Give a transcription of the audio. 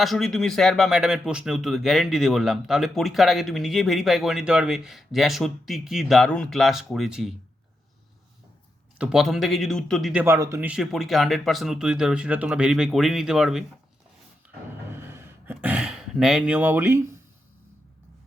সরাসরি তুমি স্যার বা ম্যাডামের প্রশ্নের উত্তর গ্যারেন্টি দিয়ে বললাম। তাহলে পরীক্ষার আগে তুমি নিজেই ভেরিফাই করে নিতে পারবে যে হ্যাঁ, সত্যি কি দারুণ ক্লাস করেছি। তো প্রথম থেকেই যদি উত্তর দিতে পারো, তো নিশ্চয়ই পরীক্ষা 100% উত্তর দিতে পারবে, সেটা তোমরা ভেরিফাই করে নিতে পারবে। ন্যায়ের নিয়মাবলী।